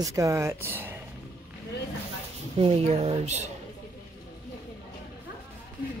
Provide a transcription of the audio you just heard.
It's got how many yards?